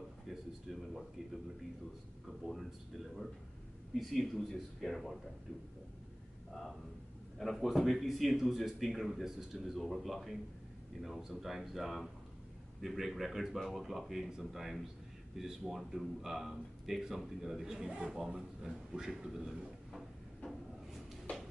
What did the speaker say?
Their system and what capabilities those components deliver. PC enthusiasts care about that too. And of course, the way PC enthusiasts tinker with their systems is overclocking. You know, sometimes they break records by overclocking. Sometimes they just want to take something that has extreme performance and push it to the limit.